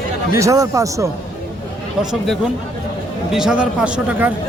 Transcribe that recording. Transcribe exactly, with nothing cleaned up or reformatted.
বিশ হাজার পাঁচশো। দর্শক দেখুন, বিশ হাজার পাঁচশো টাকার।